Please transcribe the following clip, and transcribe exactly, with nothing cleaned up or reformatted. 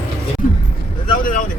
जाऊ दे, जाऊ दे.